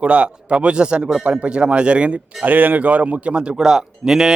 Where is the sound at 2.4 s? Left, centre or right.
Right; by 4.3 s centre.